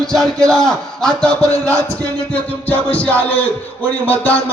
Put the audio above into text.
विचार केला, आतापर्यंत राजकीय नेते तुमच्यापाशी आले, कोणी मतदान.